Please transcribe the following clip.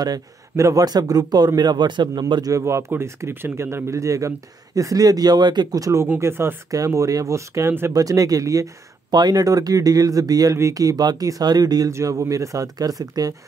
है। मेरा WhatsApp group और मेरा व्हाट्सएप नंबर जो है वो आपको डिस्क्रिप्शन के अंदर मिल जाएगा। इसलिए दिया हुआ है कि कुछ लोगों के साथ स्कैम हो रहे हैं, वो स्कैम से बचने के लिए पाई नेटवर्क की डील्स, BLV की, बाकी सारी डील्स जो है वो मेरे साथ कर सकते हैं।